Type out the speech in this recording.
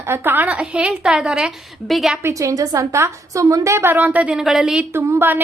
ಹೇಳ್ತಾ ಇದ್ದಾರೆ big happy changes ಅಂತ. ಸೊ ಮುಂದೆ ಬರುವಂತ ದಿನಗಳಲ್ಲಿ ತುಂಬಾನೇ.